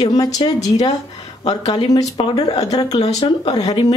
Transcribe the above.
चम्मच है जीरा और काली मिर्च पाउडर, अदरक लहसुन और हरी मिर्च।